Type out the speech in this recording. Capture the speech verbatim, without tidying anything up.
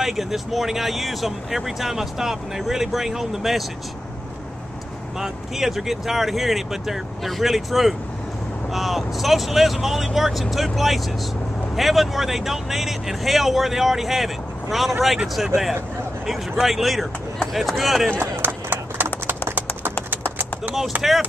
Reagan this morning. I use them every time I stop, and they really bring home the message. My kids are getting tired of hearing it, but they're, they're really true. Uh, socialism only works in two places: heaven where they don't need it, and hell where they already have it. Ronald Reagan said that. He was a great leader. That's good, isn't it? The most terrifying